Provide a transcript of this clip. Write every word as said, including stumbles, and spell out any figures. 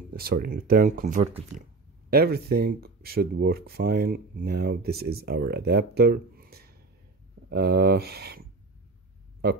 Sorry, return converter view. Everything should work fine. Now this is our adapter. Uh, okay.